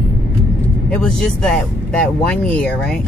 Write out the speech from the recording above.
It was just that 1 year, right?